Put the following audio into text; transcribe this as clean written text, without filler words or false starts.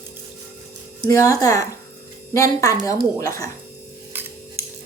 เนื้อกะ แน่นปานเนื้อหมูละค่ะ